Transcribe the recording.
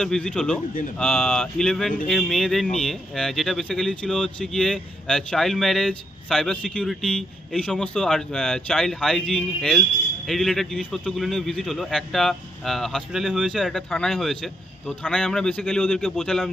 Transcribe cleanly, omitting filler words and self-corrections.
Visit হলো 11 এর মেয়েদের নিয়ে, যেটা বেসিক্যালি ছিল হচ্ছে গিয়ে child marriage, cyber security, এই সমস্ত আর child hygiene, health এই রিলেটেড জিনিসপত্রগুলো নিয়ে ভিজিট হলো। একটা হসপিটালে হয়েছে আর একটা থানায় হয়েছে। তো থানায় আমরা বেসিক্যালি ওদেরকে বোঝালাম।